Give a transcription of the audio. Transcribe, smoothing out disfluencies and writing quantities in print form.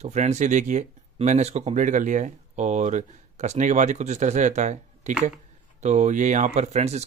तो फ्रेंड्स ये देखिए मैंने इसको कंप्लीट कर लिया है और कसने के बाद ही कुछ इस तरह से रहता है, ठीक है। तो ये यहाँ पर फ्रेंड्स।